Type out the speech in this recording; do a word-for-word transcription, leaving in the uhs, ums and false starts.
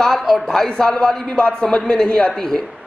और ढाई साल वाली भी बात समझ में नहीं आती है।